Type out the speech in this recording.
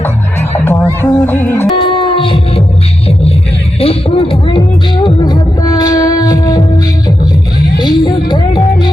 ಮಾತು ನೀನು. ಉಪ್ಪು ಗಾಳಿಗೂ ಹಬ್ಬ ಇಂದು ಕಡಲು.